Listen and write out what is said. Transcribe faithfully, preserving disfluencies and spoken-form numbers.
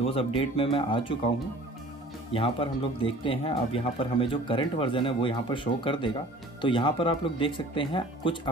Windows update में मैं आ चुका हूँ। यहाँ पर हम लोग देखते हैं, अब यहाँ पर हमें जो करंट वर्जन है वो यहाँ पर शो कर देगा। तो यहाँ पर आप लोग देख सकते हैं कुछ।